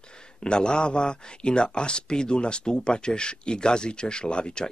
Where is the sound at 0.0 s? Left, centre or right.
Left.